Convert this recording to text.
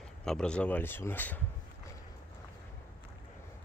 Образовались у нас.